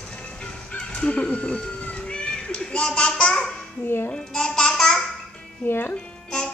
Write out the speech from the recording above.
Yeah. Yeah.